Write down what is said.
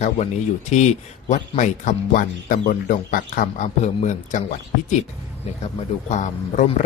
ครับวันนี้อยู่ที่วัดใหม่คำวันตำบลดงปากคำอำเภอเมืองจังหวัดพิจิตรนะครับมาดูความร่ม